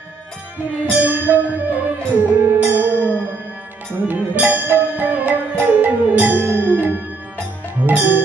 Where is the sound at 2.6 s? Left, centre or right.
Right.